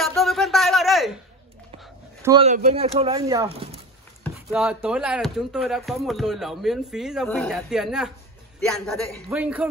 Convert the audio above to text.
Tôi với quen tay vào đây. Thua rồi Vinh ơi, không nói nhiều. Rồi tối nay là chúng tôi đã có một nồi lẩu miễn phí do Vinh trả tiền nhá. Tiền thật đấy. Vinh không.